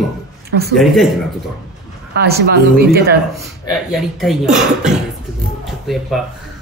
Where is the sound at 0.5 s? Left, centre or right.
Right.